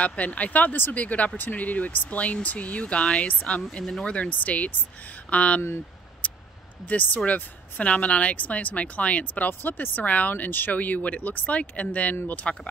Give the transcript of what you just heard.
Up, and I thought this would be a good opportunity to explain to you guys in the northern states this sort of phenomenon. I explain it to my clients, but I'll flip this around and show you what it looks like, and then we'll talk about it.